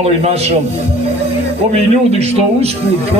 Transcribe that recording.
I našel. Ovi ljudi što usput.